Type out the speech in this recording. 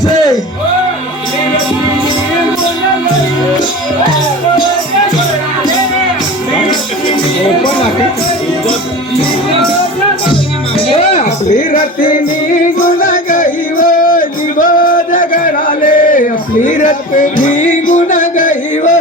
आपली रती निघून गई व जीव झगडाले, आपली रती निघून गई व.